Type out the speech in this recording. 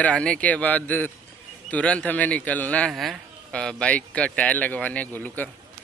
आने के बाद तुरंत हमें निकलना है बाइक का टायर लगवाने गोलू का।